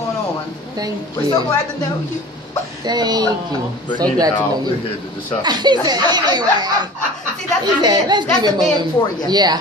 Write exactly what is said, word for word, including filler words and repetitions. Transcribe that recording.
On. We're Thank you. so glad to know you. Thank you. But So glad to know you. anyhow, we're here to this afternoon. He said, anyway. He See, that's a man, that's said, let's keep it a man moving. for you. Yeah.